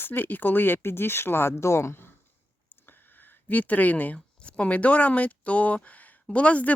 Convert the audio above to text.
І коли я підійшла до вітрини з помідорами, то була здивована.